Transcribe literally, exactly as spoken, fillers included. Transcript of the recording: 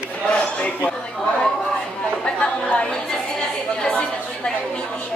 But not white. Because it's like maybe.